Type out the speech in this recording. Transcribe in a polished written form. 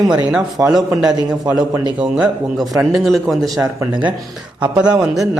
வரீங்கன்னா ஃபாலோ பண்ணாதீங்க, ஃபாலோ பண்ணிக்கோங்க. உங்கள் ஃப்ரெண்டுங்களுக்கு வந்து ஷேர் பண்ணுங்கள். அப்போ தான் வந்து.